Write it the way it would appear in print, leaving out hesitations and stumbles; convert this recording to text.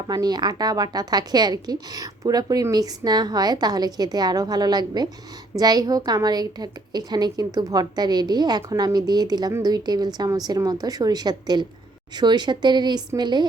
মানে আটা বাটা থাকে আর কি, পুরোপুরি মিক্স না হয় তাহলে খেতে আরও ভালো লাগবে। যাই হোক, আমার এখানে কিন্তু ভর্তা রেডি। এখন আমি দিয়ে দিলাম 2 টেবিল চামচের মতো সরিষার তেল। সরিষার তেলের স্মেলে